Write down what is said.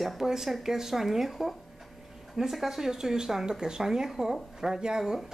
Ya puede ser queso añejo. En este caso yo estoy usando queso añejo rallado.